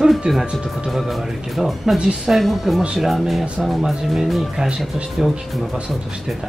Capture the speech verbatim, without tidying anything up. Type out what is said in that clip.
るっていうのはちょっと言葉が悪いけど、まあ、実際僕もしラーメン屋さんを真面目に会社として大きく伸ばそうとしてた。